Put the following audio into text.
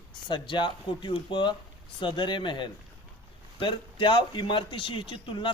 सज्जा कोठी उर्फ सदरे महल, तर त्या इमारतीशी हिची तुलना.